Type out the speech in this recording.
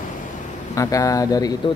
Maka dari itu